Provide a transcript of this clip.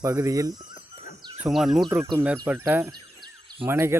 பகுதியில் சுமார் 100க்கும் மேற்பட்ட மனைகள்.